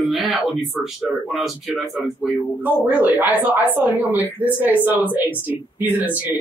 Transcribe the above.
Than that when you first start. When I was a kid, I thought he was way older. Oh, really? I thought I saw him. I'm like, this guy sounds angsty. He's in his teenage.